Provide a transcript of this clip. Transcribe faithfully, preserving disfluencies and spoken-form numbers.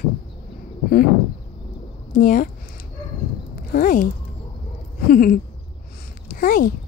Hmm? Yeah? Hi. Hi.